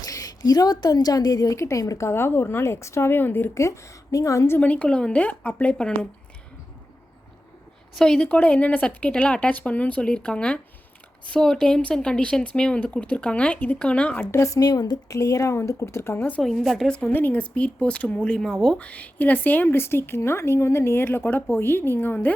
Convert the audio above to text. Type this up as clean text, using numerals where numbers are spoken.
25ஆம் தேதி வரைக்கும் டைம் இருக்குது. அதாவது ஒரு நாள் எக்ஸ்ட்ராவே வந்து இருக்குது. நீங்கள் 5 மணிக்குள்ளே வந்து அப்ளை பண்ணணும். ஸோ இது கூட என்னென்ன சர்டிஃபிகேட் எல்லாம் அட்டாச் பண்ணணும்னு சொல்லியிருக்காங்க. So terms and கண்டிஷன்ஸுமே வந்து கொடுத்துருக்காங்க. இதுக்கான அட்ரஸ்மே வந்து கிளியராக வந்து கொடுத்துருக்காங்க. ஸோ இந்த அட்ரஸ்க்கு வந்து நீங்கள் ஸ்பீட் போஸ்ட் மூலியமாகவோ இல்லை சேம் டிஸ்ட்ரிக்ட்னா நீங்கள் வந்து நேரில் கூட போய் நீங்கள் வந்து.